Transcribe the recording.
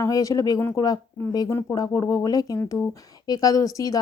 হয়েছিল বেগুন পোড়া করবো বলে, কিন্তু একাদশী।